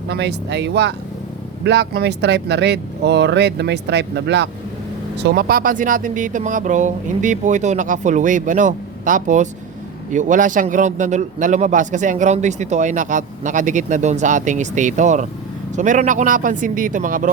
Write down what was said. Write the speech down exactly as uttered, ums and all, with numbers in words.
Na may ay wa, black na may stripe na red o red na may stripe na black. So mapapansin natin dito mga bro, hindi po ito naka full wave ano. Tapos wala siyang ground na, na lumabas kasi ang groundings nito ay naka, nakadikit na doon sa ating stator. So meron ako napansin dito mga bro.